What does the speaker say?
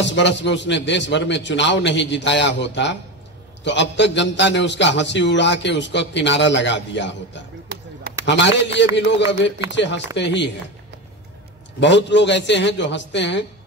10 बरस में उसने देश भर में चुनाव नहीं जिताया होता तो अब तक जनता ने उसका हंसी उड़ा के उसका किनारा लगा दिया होता। हमारे लिए भी लोग अभी पीछे हंसते ही हैं। बहुत लोग ऐसे हैं जो हंसते हैं।